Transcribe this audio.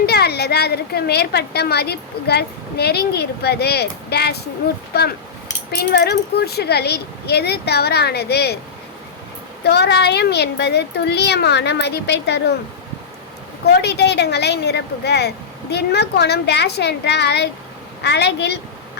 அல்லது அதற்கு மேற்பட்ட மதிப்புகள் நெருங்கியிருப்பது டேஷ் நுட்பம். பின்வரும் கூற்றுகளில் எது தவறானது? தோராயம் என்பது துல்லியமான மதிப்பை தரும். கோடிட்ட இடங்களை நிரப்புக. திண்ம கோணம் டேஷ் என்ற அலகில்.